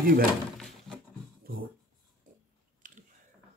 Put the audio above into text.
भैन। तो।